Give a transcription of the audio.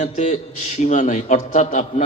সীমা নাই, অর্থাৎ আপনার।